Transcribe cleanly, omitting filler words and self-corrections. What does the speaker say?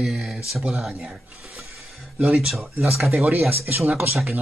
se pueda dañar. Lo dicho, las categorías es una cosa que no